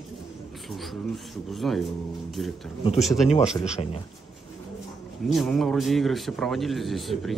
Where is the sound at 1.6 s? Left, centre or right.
Centre.